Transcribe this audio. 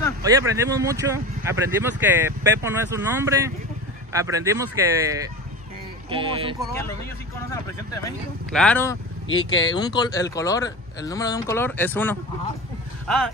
Hoy aprendimos mucho. Aprendimos que Pepo no es un nombre. Aprendimos que los niños sí conocen al presidente de México. Claro, y que el número de un color es 1. Ah,